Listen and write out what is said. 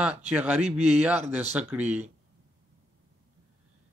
چې غریب یې یار دې څه کړي.